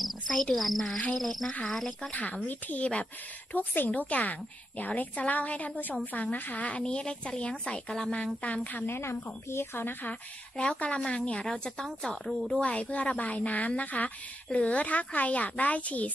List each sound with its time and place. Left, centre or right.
0.0 s a woman's voice: centre
2.1 s a woman's voice: left
3.5 s a woman's voice: left; by 8.2 s centre
8.8 s a woman's voice: left
10.6 s a woman's voice: left
11.5 s a woman's voice: centre
12.5 s a woman's voice: left